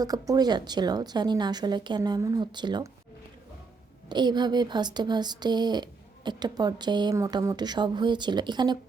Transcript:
হালকা পুড়ে যাচ্ছিল, জানি না আসলে কেন এমন হচ্ছিল। এইভাবে ভাজতে ভাজতে একটা পর্যায়ে মোটামুটি সব হয়েছিল। এখানে।